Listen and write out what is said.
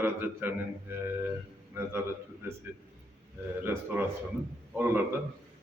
Hazretlerinin mezarı, türbesi restorasyonu. Oralarda.